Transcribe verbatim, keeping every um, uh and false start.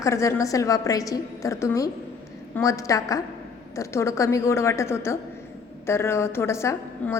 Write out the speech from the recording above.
साखर जर नसेल वापरायची तर तुम्ही मध टाका. तर थोडं कमी गोड वाटत होतं तर थोडासा मध.